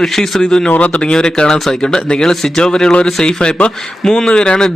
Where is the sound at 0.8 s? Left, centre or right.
Left.